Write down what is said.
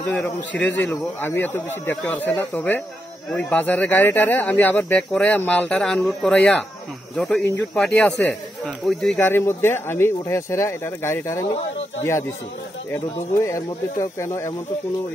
এরকম সিরিয়াস লোক আমি এত বেশি দেখতে পারছি না। তবে ওই বাজারের গাড়িটারে আমি আবার ব্যাক করাইয়া মালটারে আনলোড করাইয়া যত ইনজুর্ড পার্টি আছে ওই দুই গাড়ির মধ্যে আমি উঠাইয়া সেরা এটার গাড়িটারে আমি দিয়া দিছি। এতটুকু। এর মধ্যে তো কেন এমন তো কোনো।